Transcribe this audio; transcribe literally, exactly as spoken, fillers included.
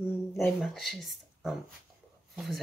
I'm anxious. Um, vous.